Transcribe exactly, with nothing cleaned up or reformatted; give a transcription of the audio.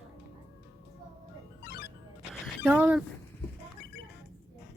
Ya oğlum.